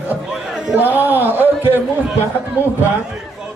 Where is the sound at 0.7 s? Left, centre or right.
Right.